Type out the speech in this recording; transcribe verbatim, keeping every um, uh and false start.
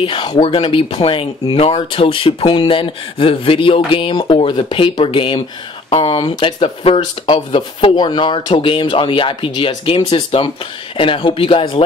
We're gonna be playing Naruto Shippuden, the video game or the paper game. Um, that's the first of the four Naruto games on the I P G S game system, and I hope you guys like.